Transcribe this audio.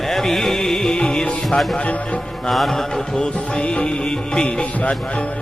بھی سچ، نانک ہوسی بھی سچ۔